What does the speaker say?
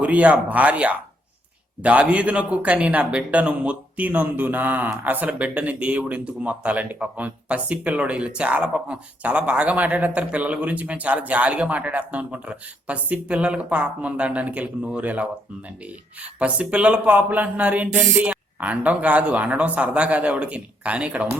ఊరియా భార్య దావీదునకు కనిన బిడ్డను మొత్తినందున. అసలు బిడ్డని దేవుడు ఎందుకు మొత్తాలండి? పాపం పసి పిల్లడు, ఇలా చాలా పాపం చాలా బాగా మాట్లాడేస్తారు పిల్లల గురించి, మేము చాలా జాలిగా మాట్లాడేస్తున్నాం అనుకుంటారు. పసి పిల్లలకు పాపం ఉందనడానికి వీళ్ళకి నోరు ఎలా వస్తుందండి? పసి పిల్లల పాపులు అంటున్నారు ఏంటండి? అనడం కాదు, అనడం సరదా కాదు ఎవడికి, కానీ ఇక్కడ.